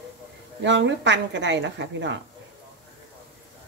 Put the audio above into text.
ยองหรือปั่นก็ได้นะคะพี่น้อง